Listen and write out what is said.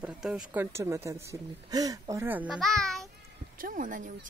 Dobra, to już kończymy ten filmik. O rany. Bye bye. Czemu ona nie ucieka?